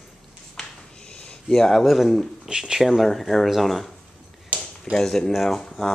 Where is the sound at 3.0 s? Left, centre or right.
Centre.